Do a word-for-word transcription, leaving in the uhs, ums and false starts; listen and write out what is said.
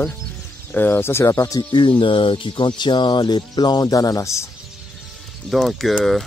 Euh, ça, c'est la partie un euh, qui contient les plants d'ananas. Donc, euh,